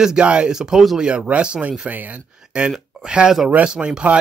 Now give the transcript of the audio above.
This guy is supposedly a wrestling fan and has a wrestling podcast.